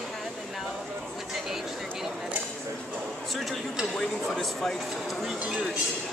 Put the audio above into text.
Have, and now with the age, they're getting better. Sergio, you've been waiting for this fight for 3 years.